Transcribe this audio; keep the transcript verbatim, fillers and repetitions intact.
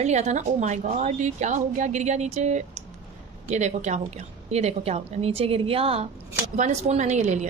लिया था ना। ओ my God, ये क्या हो गया, गिर गया नीचे। ये देखो क्या हो गया, ये देखो क्या हो गया, नीचे गिर गया। वन स्पून मैंने ये ले लिया।